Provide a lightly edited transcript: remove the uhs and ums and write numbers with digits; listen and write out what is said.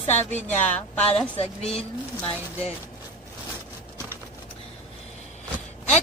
Sabi niya, para sa green-minded.